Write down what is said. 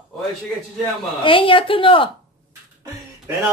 O işi geçeceğim bana. En yakın o. Ben.